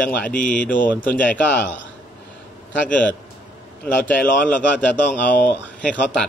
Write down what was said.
จังหวะดีโดนส่วนใหญ่ก็ ถ้าเกิด เราใจร้อนเราก็จะต้องเอาให้เขาตัด